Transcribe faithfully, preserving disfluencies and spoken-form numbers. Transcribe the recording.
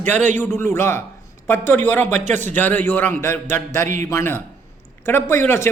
Sejarah you dululah. Patut you orang baca sejarah you orang dari, dari mana. Kenapa you nak?